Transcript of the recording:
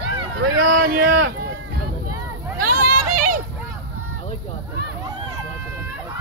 Three on ya. Go, Abby! I like the offense.